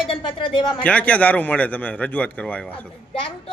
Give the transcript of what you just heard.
આવેદનપત્ર દેવા માટે. ક્યાં ક્યાં દારૂ મળે? તમે રજૂઆત કરવા આવ્યા છો? દારૂ તો.